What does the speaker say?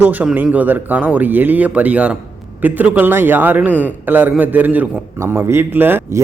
தோஷம் நீங்குவதற்கான ஒரு எளிய பரிகாரம். பித்ருக்கள்னால் யாருன்னு எல்லாருக்குமே தெரிஞ்சிருக்கும். நம்ம வீட்டில்.